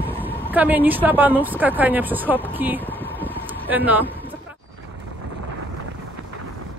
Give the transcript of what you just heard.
Kamieni, szlabanów, skakania przez hopki. No.